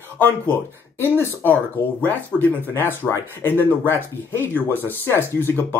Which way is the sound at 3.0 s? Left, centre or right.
Centre.